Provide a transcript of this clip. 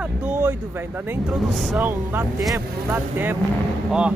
Doido, velho. Não dá nem introdução, não dá tempo, não dá tempo. Ó.